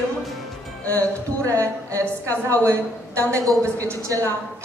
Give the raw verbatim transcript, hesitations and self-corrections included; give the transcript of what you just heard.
Które wskazały danego ubezpieczyciela.